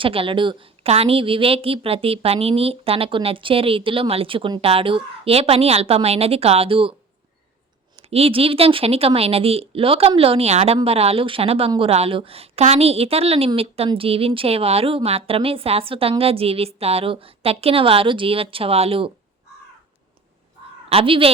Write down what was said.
గలడు. కానీ వివేకి ప్రతి పనిని తనకు నచ్చే రీతిలో మలుచుకుంటాడు. ఏ పని అల్పమైనది కాదు. ఈ జీవితం క్షణికమైనది. లోకంలోని ఆడంబరాలు క్షణభంగురాలు. కానీ ఇతరుల నిమిత్తం జీవించేవారు మాత్రమే శాశ్వతంగా జీవిస్తారు. తక్కిన వారు జీవచ్ఛవాలు.